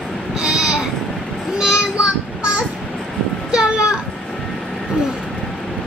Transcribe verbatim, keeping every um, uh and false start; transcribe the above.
मैं वापस चला।